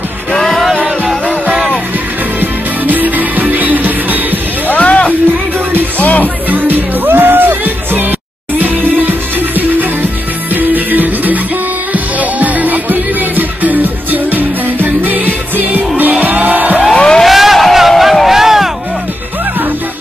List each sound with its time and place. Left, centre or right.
0.3 s music: centre
2.4 s music: right
4.6 s music: left
6.2 s music: right
10.5 s music: right
16.9 s a sound: centre
17.2 s a sound: centre